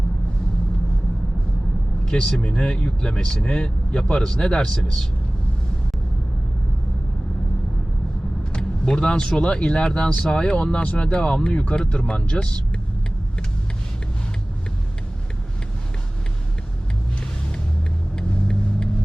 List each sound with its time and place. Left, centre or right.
2.0 s a man's voice: left
8.5 s vehicle: left
9.4 s speech: left
18.2 s vehicle: left